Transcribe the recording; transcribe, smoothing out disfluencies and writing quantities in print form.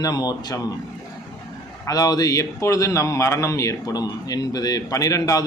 மோட்சம், அதாவது எப்பொழுது நம் மரணம் ஏற்படும் என்பது 12வது.